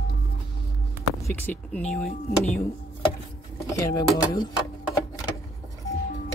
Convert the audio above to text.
Fix it new airbag module.